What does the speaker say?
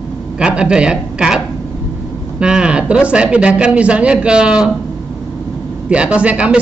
Cut ada ya, cut. Nah, terus saya pindahkan misalnya ke di atasnya Kamis.